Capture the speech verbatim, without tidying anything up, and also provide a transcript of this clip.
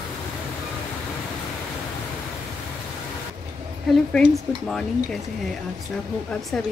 Hello friends, good morning. कैसे हैं आप सब? हो आप सब।